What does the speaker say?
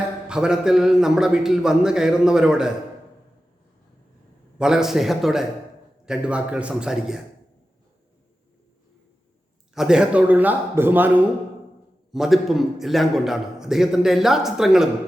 ഭവനത്തിൽ, നമ്മുടെ വീട്ടിൽ വന്ന് കയറുന്നവരോട് വളരെ സ്നേഹത്തോടെ രണ്ട് വാക്കുകൾ സംസാരിക്കുക. അദ്ദേഹത്തോടുള്ള ബഹുമാനവും മതിപ്പും എല്ലാം കൊണ്ടാണ് അദ്ദേഹത്തിന്റെ എല്ലാ ചിത്രങ്ങളും.